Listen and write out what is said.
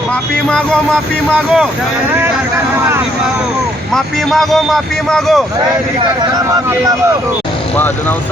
माफी मागो, माफी मागो, माफी मागो, माफी मागो. माझं नाव.